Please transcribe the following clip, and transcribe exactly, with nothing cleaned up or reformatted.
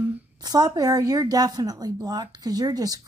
Flop Era, you're definitely blocked because you're just